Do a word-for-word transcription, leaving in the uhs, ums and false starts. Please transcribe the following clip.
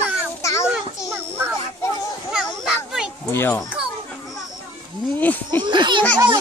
Yo.